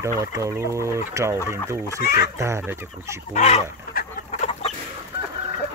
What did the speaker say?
Đó là trâu lu trâu hình tu sư chế ta là cho cụ chỉ bù là.